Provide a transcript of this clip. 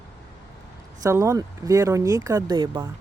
Салон Вероніка Диба.